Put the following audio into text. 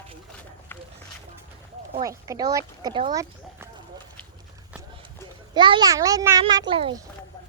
โอ้ย กระโดด กระโดด เราอยากเล่นน้ำมากเลย